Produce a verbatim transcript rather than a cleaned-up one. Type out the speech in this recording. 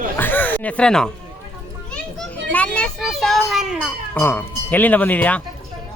ನಿನ್ನ ಹೆಸರೇನು? ನನ್ನ ಹೆಸರು ಸೋಹನ್. ಹಾಂ, ಎಲ್ಲಿಂದ ಬಂದಿದ್ಯಾ?